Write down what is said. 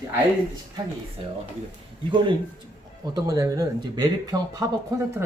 아일랜드 식탁이 있어요. 이거는 어떤 거냐면은 이제 매립형 팝업 콘센트가.